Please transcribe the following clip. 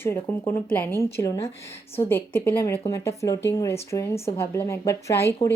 এরকম কোনো প্ল্যানিং ছিল না। সো দেখতে পেলাম এরকম একটা floating restaurant, so ভাবলাম একবার ট্রাই করে।